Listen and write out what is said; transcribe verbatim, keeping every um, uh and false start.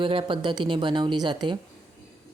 वेगळ्या पद्धतीने बनवली जाते.